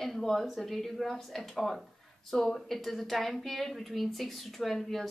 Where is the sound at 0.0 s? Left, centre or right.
Centre.